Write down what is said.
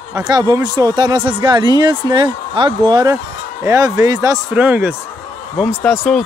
Acabamos de soltar nossas galinhas, né? Agora é a vez das frangas. Vamos estar soltando.